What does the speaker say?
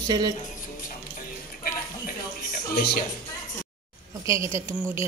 Salad Malaysia. Okey, kita tunggu dia.